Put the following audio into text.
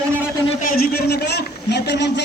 होणार आहे, त्यामुळे काळजी करू नका, नाहीतर मग.